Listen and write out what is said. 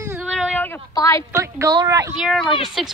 This is literally like a 5-foot goal right here, and like a 6.